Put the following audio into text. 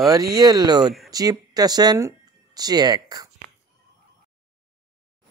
और ये लो चिप टशन चेक।